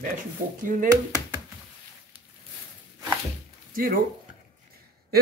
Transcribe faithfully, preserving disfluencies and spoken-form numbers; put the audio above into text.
Mexe um pouquinho nele. Tirou.